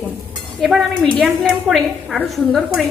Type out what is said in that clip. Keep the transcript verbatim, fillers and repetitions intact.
এবার আমি medium flame করে আরও সুন্দর করে।